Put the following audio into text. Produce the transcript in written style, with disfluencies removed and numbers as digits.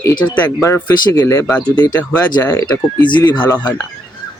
এটাতে একবার ফেসে গেলে বা যদি এটা হয়ে যায়, এটা খুব ইজিলি ভালো হয় না।